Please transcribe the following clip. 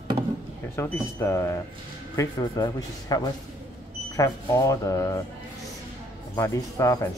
Okay, so this is the prefilter, which is help us trap all the muddy stuff and